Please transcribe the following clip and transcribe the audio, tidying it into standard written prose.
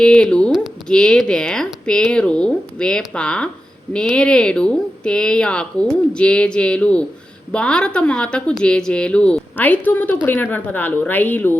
ఏలు, గేదె, పేరు, వేప, నేరేడు, తేయాకు, జేజేలు. భారతమాతకు జేజేలు. ఐత్వముతో కూడినటువంటి పదాలు రైలు.